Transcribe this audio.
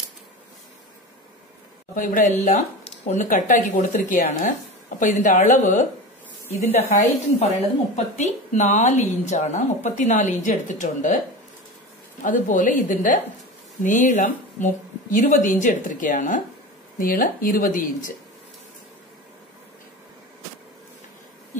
അപ്പൊ ഇവിടെ എല്ലാം ഒന്ന് കട്ടാക്കി കൊടുത്തിരിക്കുകയാണ്. അപ്പൊ ഇതിന്റെ അളവ്, ഇതിന്റെ ഹൈറ്റ് എന്ന് പറയുന്നത് 34 ഇഞ്ചാണ്. 34 ഇഞ്ച് എടുത്തിട്ടുണ്ട്. അതുപോലെ ഇതിന്റെ നീളം 20 ഇഞ്ച് എടുത്തിരിക്കുകയാണ്. നീളം 20 ഇഞ്ച്.